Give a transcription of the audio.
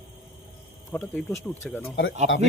হঠাৎ এই প্রশ্ন উঠছে কেন? আরে আপনি।